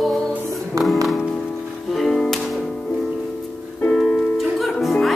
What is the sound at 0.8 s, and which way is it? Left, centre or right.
Music, right.